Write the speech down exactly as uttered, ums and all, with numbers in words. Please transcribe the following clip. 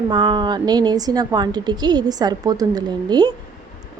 మా నేను వేసిన క్వాంటిటీకి ఇది సరిపోతుందిలేండి.